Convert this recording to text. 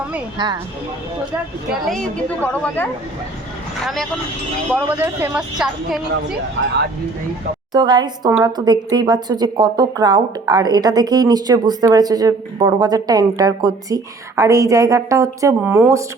আমি হ্যাঁ, সোজা গেলেই কিন্তু বড় বাজার। আমি এখন বড় বাজার ফেমাস চাট খেয়ে নিচ্ছি। তো গাইস, তোমরা তো দেখতেই পাচ্ছ যে কত ক্রাউড, আর এটা দেখেই নিশ্চয়ই বুঝতে পেরেছো যে বড় বাজারটা এন্টার করছি। আর এই জায়গাটা হচ্ছে মোস্ট